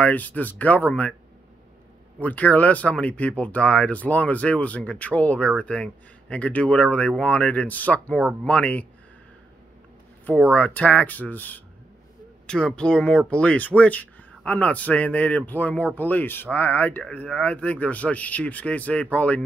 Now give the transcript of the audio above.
This government would care less how many people died as long as they was in control of everything and could do whatever they wanted and suck more money for taxes to employ more police, which I'm not saying they'd employ more police. I think they're such cheapskates they'd probably